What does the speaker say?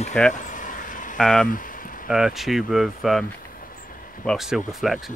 Kit, a tube of well, Silkaflex.